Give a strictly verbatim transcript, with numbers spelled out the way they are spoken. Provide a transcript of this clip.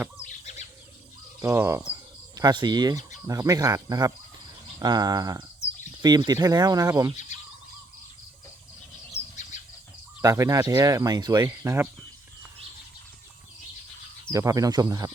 ก็ ภาษีนะครับไม่ขาดนะครับ อ่า ฟิล์มติดให้แล้วนะครับผม ตาไฟหน้าแท้ใหม่สวยนะครับ เดี๋ยวพาไปน้องชมนะครับ